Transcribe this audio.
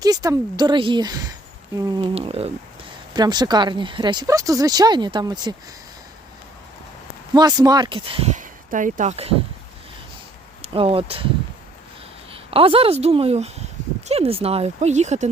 Якісь там дорогі, прям шикарні речі. Просто звичайні там оці мас-маркет. Та і так. От. А зараз думаю, я не знаю, поїхати.